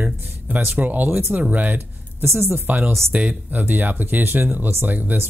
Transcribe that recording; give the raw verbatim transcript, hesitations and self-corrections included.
If I scroll all the way to the right, this is the final state of the application. It looks like this.